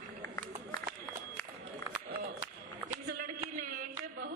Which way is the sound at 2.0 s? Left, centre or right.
Right.